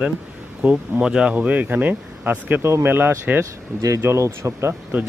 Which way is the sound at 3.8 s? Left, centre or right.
Right.